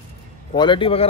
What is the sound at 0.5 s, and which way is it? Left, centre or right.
Speech, centre.